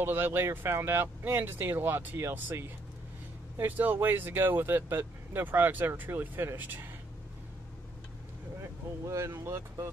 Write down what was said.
As I later found out, and just needed a lot of TLC. There's still ways to go with it, but no product's ever truly finished. Alright, we'll go ahead and look both.